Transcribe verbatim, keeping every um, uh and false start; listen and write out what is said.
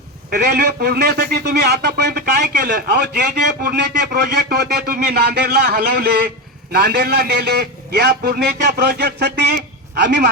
Railway पूर्णेसाठी तुम्ही आतापर्यंत काय केलं? अहो, जे जे पूर्णेचे प्रोजेक्ट होते तुम्ही नांदेडला हलवले, नांदेडला नेले. या पूर्णेच्या प्रोजेक्टसाठी आम्ही.